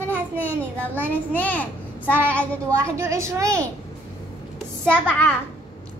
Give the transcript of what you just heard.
منها 2 يظلن 2، صار العدد 21. 7.